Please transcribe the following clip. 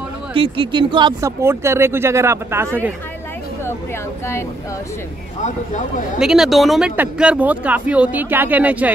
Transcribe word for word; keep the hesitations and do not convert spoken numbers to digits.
कि, कि किनको आप सपोर्ट कर रहे हैं, कुछ अगर आप बता सके? I like Priyanka and Shiv. लेकिन दोनों में टक्कर बहुत काफी होती है, क्या कहना चाहिए?